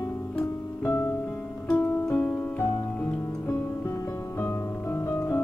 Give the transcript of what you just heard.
(no speech)